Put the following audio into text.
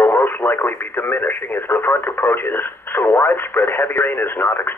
Will most likely be diminishing as the front approaches, so widespread heavy rain is not expected.